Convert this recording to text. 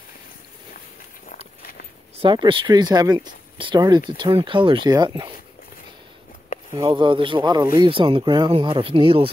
Cypress trees haven't started to turn colors yet. Although there's a lot of leaves on the ground, a lot of needles.